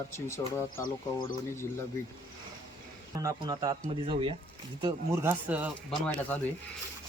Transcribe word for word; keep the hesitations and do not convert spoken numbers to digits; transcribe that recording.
चिंचोडा, तालुका वडवणी, जिल्हा बीड. म्हणून आपण आता आतमध्ये जाऊया, जिथं मुरघास अ, बनवायला चालू आहे.